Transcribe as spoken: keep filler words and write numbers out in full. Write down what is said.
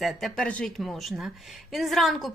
Тепер жить можна. Він зранку.